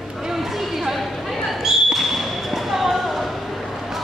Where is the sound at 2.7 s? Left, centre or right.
Centre.